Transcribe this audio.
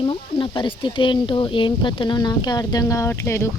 ఏమో నా పరిస్థితి ఏంటో ఏం కథనో నాకే అర్థం కావట్లేదు.